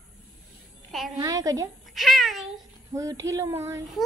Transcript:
High কৈ দিয়া। শুই উঠিলোঁ মই।